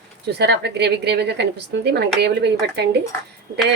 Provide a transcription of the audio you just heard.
చూసారా, అప్పుడే గ్రేవీ గ్రేవీగా కనిపిస్తుంది. మనం గ్రేవీలు వేయబట్టండి, అంటే.